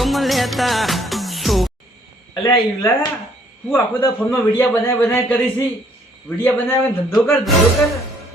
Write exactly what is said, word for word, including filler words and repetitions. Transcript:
લેતા શું? અલ્યા ઈવલા, હું આખો દા ફોનમાં વિડીયા બનાય બનાય કરી છે. વિડીયા બનાવે, ધંધો કર, ધંધો કર.